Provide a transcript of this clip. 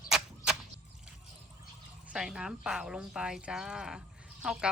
ใส่น้ำเปล่าลงไปจ้า เฮากะ